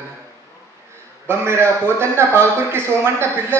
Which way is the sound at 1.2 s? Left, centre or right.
Right.